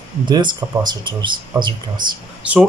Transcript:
These capacitors, as you can see. So